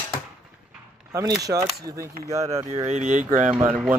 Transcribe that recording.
How many shots do you think you got out of your 88 gram on one